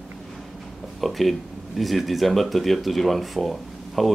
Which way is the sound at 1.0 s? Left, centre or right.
Centre.